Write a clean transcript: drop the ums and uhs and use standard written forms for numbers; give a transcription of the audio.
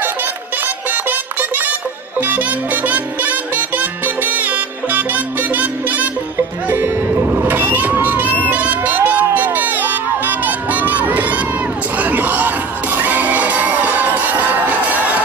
(no speech)